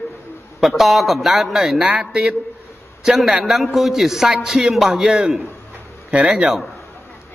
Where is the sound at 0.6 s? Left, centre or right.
Centre.